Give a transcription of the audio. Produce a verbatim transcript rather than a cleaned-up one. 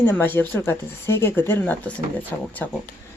있는 맛이 없을 것 같아서 세 개 그대로 놔뒀습니다. 차곡차곡.